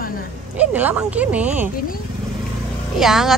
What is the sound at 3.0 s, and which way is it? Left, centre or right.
Speech, centre.